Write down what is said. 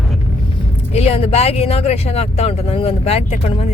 ಇಲ್ಲಿ ಒಂದು bag inauguration ಆಗ್ತಾ ಉಂಟು. ನನಗೊಂದು ಬ್ಯಾಗ್ ತಕೊಂಡು ಬಂದಿದ್ದಾರೆ.